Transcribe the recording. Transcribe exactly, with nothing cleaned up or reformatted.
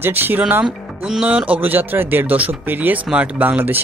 Budget শিরোনাম, উন্নয়ন অগ্রযাত্রায় দেড় দশক পেরিয়ে স্মার্ট বাংলাদেশ।